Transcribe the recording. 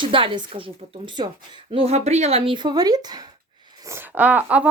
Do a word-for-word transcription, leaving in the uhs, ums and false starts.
Далі скажу потім. Все. Ну, Габріела мій фаворит. А, а.